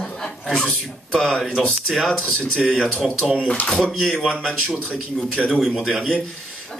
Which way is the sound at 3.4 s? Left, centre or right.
Left.